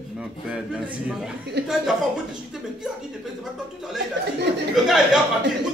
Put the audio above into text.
Mon père, Nancy, là. Toi et ta femme, vous discutez, mais qui a dit de payer? C'est pas toi tout à l'heure, il a dit. Le gars, il est parti.